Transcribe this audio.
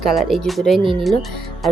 Colour, এই জুতোটাই নিয়ে নিল। আর।